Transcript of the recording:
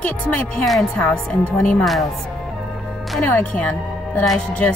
Get to my parents' house in 20 miles. I know I can, but I should just.